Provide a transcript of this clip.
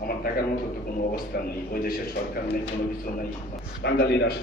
আমার থাকার মতো তো কোনো অবস্থা নেই, ওই দেশের সরকার নেই, কোনো কিছু নেই। বাঙালিরা।